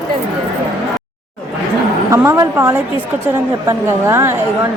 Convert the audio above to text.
అమ్మ వాళ్ళు పాలు అయితే తీసుకొచ్చారని చెప్పాను కదా, ఇదిగోండి.